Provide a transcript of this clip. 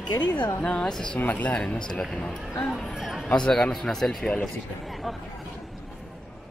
Querido. No, ese es un McLaren, no es el Batimóvil. Ah. Vamos a sacarnos una selfie al osito. Oh.